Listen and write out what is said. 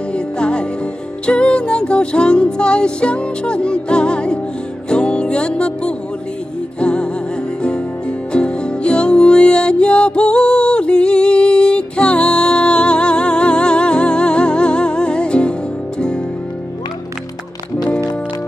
待，只能够常在乡村待，永远嘛不离开，永远也不离开。